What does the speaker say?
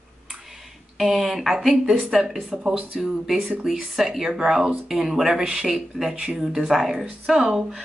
And I think this step is supposed to basically set your brows in whatever shape that you desire. So